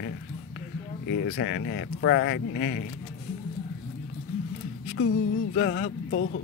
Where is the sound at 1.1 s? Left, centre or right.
Left.